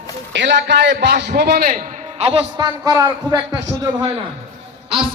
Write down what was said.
এলাকায় বাসভবনে অবস্থান করার খুব একটা সুযোগ হয় না।